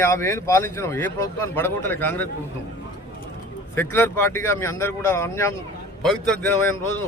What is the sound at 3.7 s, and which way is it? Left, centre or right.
A man's voice, centre.